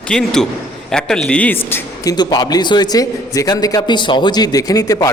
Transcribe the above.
কিন্তু একটা লিস্ট কিন্তু পাবলিশ হয়েছে, যেখান থেকে আপনি সহজেই দেখে নিতে পারবেন।